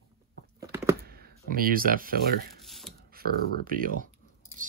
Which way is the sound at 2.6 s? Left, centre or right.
Centre.